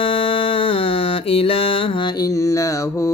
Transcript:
ইলাহা ইল্লা।